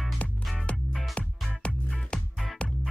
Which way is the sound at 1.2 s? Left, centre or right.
Left.